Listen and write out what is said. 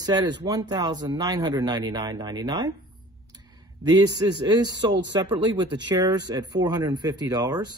Set is $1,999.99. This is sold separately with the chairs at $450.